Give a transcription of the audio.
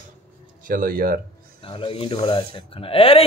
চলো ইয়ার। তাহলে ইট ভরা আছে একখানা। আরে।